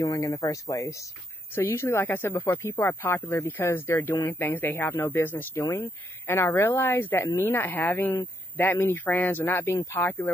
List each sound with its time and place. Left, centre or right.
0.0 s speech: left
1.5 s speech: left